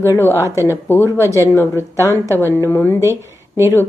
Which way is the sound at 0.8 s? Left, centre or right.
Left.